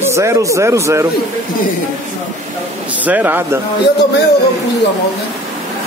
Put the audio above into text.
000. Zerada. E eu também eu cuido da moto, né?